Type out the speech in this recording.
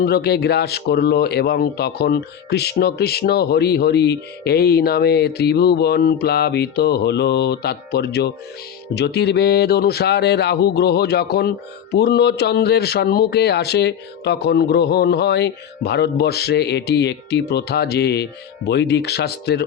চন্দ্রকে গ্রাস করল এবং তখন কৃষ্ণ কৃষ্ণ হরি হরি এই নামে ত্রিভুবন প্লাবিত হল। তাৎপর্য: জ্যোতির্বেদ অনুসারে রাহু গ্রহ যখন পূর্ণচন্দ্রের সম্মুখে আসে তখন গ্রহণ হয়। ভারতবর্ষে এটি একটি প্রথা যে বৈদিক শাস্ত্রের।